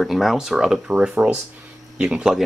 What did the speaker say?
And mouse or other peripherals. You can plug in.